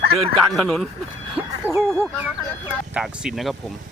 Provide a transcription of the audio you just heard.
เดินกลางถนน ตากสินนะครับผม